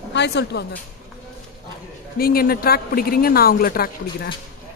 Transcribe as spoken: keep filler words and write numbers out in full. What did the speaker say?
Hi சொல்லிட்டு வாங்க. நீங்கள் என்ன ட்ராக் பிடிக்கிறீங்க, நான் உங்களை ட்ராக் பிடிக்கிறேன்.